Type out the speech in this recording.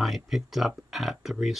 I picked up at the